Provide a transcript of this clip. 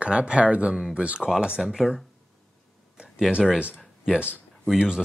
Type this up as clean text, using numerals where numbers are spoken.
Can I pair them with KoalaSampler? The answer is yes. We use the